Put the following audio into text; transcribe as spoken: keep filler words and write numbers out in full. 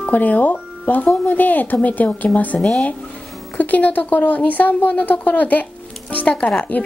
これを輪ゴムで留めておきますね。茎のところに、さんぼんのところで下から指